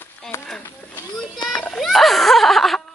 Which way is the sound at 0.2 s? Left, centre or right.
Centre.